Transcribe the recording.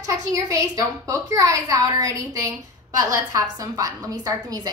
Touching your face, don't poke your eyes out or anything, but let's have some fun. Let me start the music.